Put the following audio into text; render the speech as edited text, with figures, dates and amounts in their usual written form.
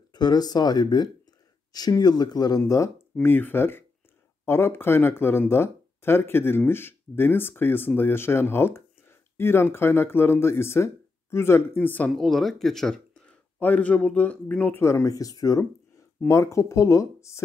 Töre sahibi, Çin yıllıklarında miğfer, Arap kaynaklarında terk edilmiş deniz kıyısında yaşayan halk, İran kaynaklarında ise güzel insan olarak geçer. Ayrıca burada bir not vermek istiyorum. Marco Polo.